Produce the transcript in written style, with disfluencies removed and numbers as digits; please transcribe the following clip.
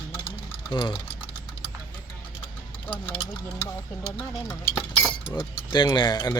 เออ ก้อนไหนบ่เย็นบ่เอาขึ้นรถมาได้หนา แต่งหน้าอัน